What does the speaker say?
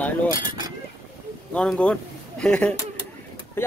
Đấy luôn. Ngon không cô?